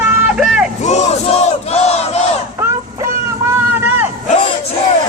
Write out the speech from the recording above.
구속하라! 국정원을 해체!